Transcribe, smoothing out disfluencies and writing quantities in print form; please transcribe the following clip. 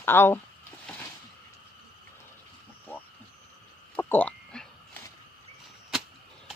เอา มะกอก มะกอก